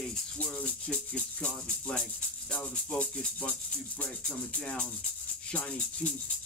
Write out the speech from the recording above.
Swirling chickens caught the flag. Out of focus, but too bright coming down. Shiny teeth.